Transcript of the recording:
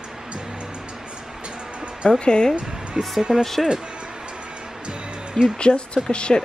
Okay, he's taking a shit. You just took a shit.